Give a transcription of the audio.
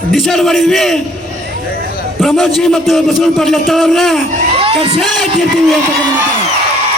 Decide ಮಾಡಿದ್ವಿ, Pramod G ಮತ್ತು ಬಸವಣ್ಣ ಪಾಟೀಲ್ ಅವ್ರನ್ನ ಕರ್ಸೇ ತೀರ್ತೀವಿ ಅಂತಕ್ಕಂಥ ಮಾತನ್ನ.